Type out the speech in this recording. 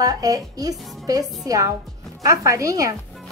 É especial. A farinha,